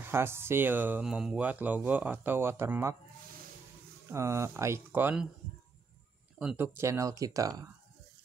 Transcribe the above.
Hasil membuat logo atau watermark icon untuk channel kita.